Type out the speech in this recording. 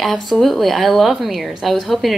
Absolutely, I love mirrors. I was hoping to